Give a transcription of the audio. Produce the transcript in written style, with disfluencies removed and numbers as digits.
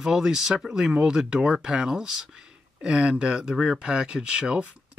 All these separately molded door panels and the rear package shelf.